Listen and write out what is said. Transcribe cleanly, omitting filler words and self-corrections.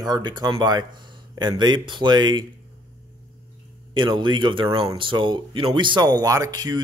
Hard to come by, and they play in a league of their own. So, you know, we sell a lot of cues.